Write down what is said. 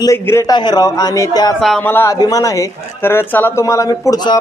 लय ग्रेट आहे राव आणि त्याचा आम्हाला अभिमान आहे. तर चला, तुम्हाला मी पुढचा.